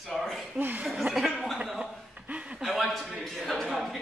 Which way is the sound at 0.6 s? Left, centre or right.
Right.